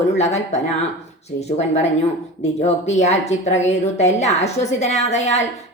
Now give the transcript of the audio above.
പോലുള്ള കൽപ്പന. ശ്രീശുകൻ പറഞ്ഞു, ദ്വിജോക്തിയാൽ ചിത്രകേതു തെല്ല ആശ്വസിതനാകയാൽ.